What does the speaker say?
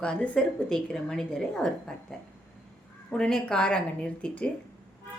உட்காந்து செருப்பு தேய்க்கிற மனிதரை அவர் பார்த்தார். உடனே காரை அங்கே நிறுத்திட்டு.